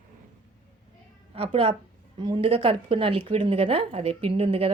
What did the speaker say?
అప్పుడు ముందుగా కలుపుకున్న లిక్విడ్ ఉంది కదా, అదే పిండి ఉంది కదా.